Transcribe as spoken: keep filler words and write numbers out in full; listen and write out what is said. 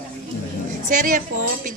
Serye po.